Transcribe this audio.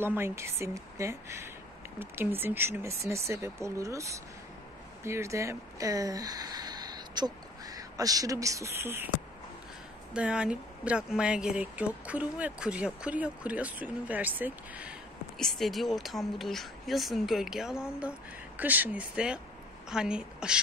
Sulamayın kesinlikle. Bitkimizin çürümesine sebep oluruz. Bir de çok aşırı bir susuz da yani bırakmaya gerek yok. Kuru ve kuruya, kuruya kuruya suyunu versek istediği ortam budur. Yazın gölge alanda, kışın ise hani aşırı.